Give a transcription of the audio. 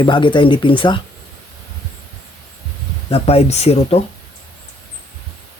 Bahagi tayong depensa na 5-0 to.